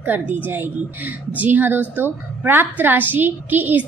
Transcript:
कर दी जाएगी। जी हाँ दोस्तों, प्राप्त राशि की।